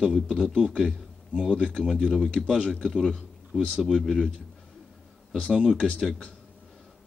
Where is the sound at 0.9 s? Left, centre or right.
Centre.